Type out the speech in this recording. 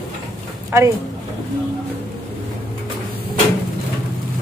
Ari.